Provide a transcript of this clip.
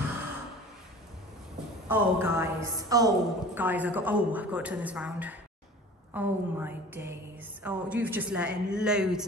Oh guys, I've got to turn this round. Oh my days. Oh, you've just let in loads.